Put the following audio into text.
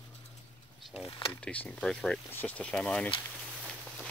So pretty decent growth rate. It's just a shame I only